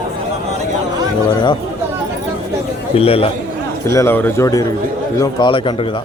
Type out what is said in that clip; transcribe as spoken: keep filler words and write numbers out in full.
இங்கே பாருங்க, பிள்ளைல பிள்ளைல ஒரு ஜோடி இருக்குது. இதுவும் காளை கன்றுக்கு தான்.